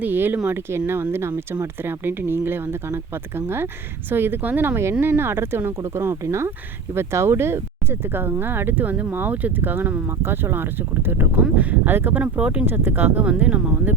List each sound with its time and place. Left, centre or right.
0.0 s speech: right
4.8 s speech: right
11.3 s speech: right
11.9 s speech: right
12.1 s speech: right
12.6 s speech: right